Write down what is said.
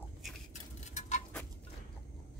(no speech)